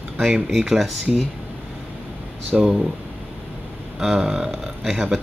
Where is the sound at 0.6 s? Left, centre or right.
Centre.